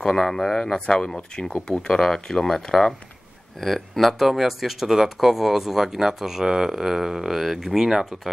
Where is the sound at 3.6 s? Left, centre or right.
Centre.